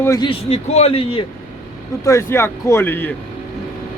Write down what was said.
Логічні колії. Ну, тобто як колії.